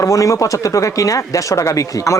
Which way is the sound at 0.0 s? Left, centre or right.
Left.